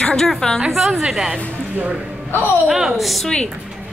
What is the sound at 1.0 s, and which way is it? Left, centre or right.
Speech, centre.